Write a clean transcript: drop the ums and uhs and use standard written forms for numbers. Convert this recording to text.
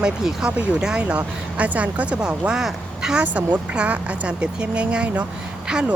ไมผีเข้าไปอยู่ได้เหรอ อาจารย์ก็จะบอกว่าถ้าสมมติพระอาจารย์เปรียบเทียบง่ายๆเนาะถ้าหลวง